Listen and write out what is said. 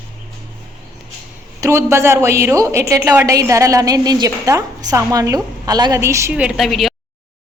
Truth Bazar పోయిరు. ఎట్లెట్లా పడ్డాయి ధరలు అనేది నేను చెప్తా. సామాన్లు అలాగా తీసి పెడతా వీడియో.